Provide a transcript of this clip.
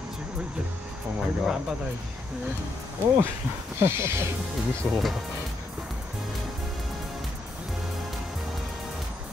지금은 이제 Oh my god. 안 받아야지. 어. 무서워.